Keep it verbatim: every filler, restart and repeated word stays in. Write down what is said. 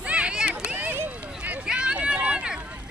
Yeah, D. Yeah, under, under, under.